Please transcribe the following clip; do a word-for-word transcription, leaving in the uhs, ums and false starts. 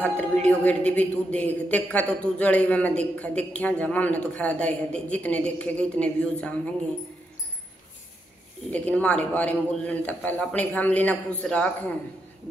खातर वीडियो घेर दी भी तू देख, देखा तो तू जले में मैं देखा देखा जा, हमने तो फायदा ही है, जितने देखेंगे इतने व्यूज आएंगे। लेकिन हमारे बारे में बोलने तो पहले अपनी फैमिली ना खुश रख।